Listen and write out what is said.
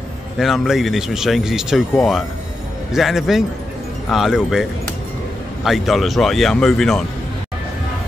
Then I'm leaving this machine because it's too quiet. Is that anything? Ah, a little bit. $8, right, yeah, I'm moving on.